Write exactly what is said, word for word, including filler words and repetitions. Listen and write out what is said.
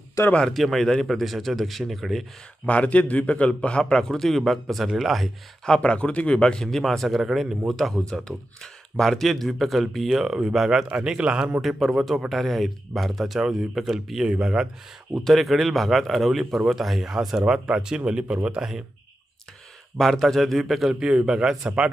उत्तर भारतीय मैदानी प्रदेशाच्या दक्षिणेकडे भारतीय द्वीपकल्प हा प्राकृतिक विभाग पसरलेला आहे. हा प्राकृतिक विभाग हिंदी महासागराकडे निमुळता होत जातो. भारतीय द्वीपकल्पीय विभागात अनेक लहान मोठे पर्वत व पठारे आहेत. भारताच्या द्वीपकल्पीय विभागात उत्तरेकडील भागात अरवली पर्वत आहे. हा सर्वात प्राचीन वली पर्वत आहे. भारताच्या द्वीपकल्पीय विभागात सपाट.